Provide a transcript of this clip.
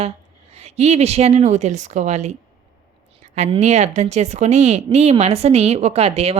ఈ విషయాన్ని నువ్వు తెలుసుకోవాలి. అన్నీ అర్థం చేసుకొని నీ మనసుని ఒక దేవ.